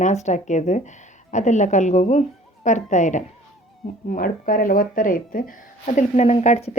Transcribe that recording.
ನಾಷ್ಟ ಹಾಕ್ಯದು ಅದೆಲ್ಲ ಕಲ್ಗೋಗು ಬರ್ತಾಯಿರ. ಅಡುಪುಕಾರೆಲ್ಲ ಒತ್ತರ ಇತ್ತು. ಅದಿಲ್ಲ ನಂಗೆ ಕಡ್ಚಿ.